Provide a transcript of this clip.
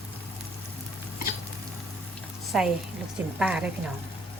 ใส่ลูกชิ้นปลาด้วยพี่น้อง